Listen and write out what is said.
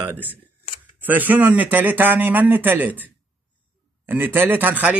السادس. فشنو النتلت؟ اني ما النتلت، النتلت هنخلي.